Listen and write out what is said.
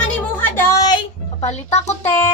Ani mo haday? Papalit ako, te.